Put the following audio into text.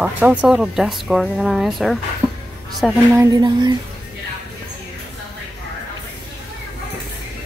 Oh, it's a little desk organizer. $7.99.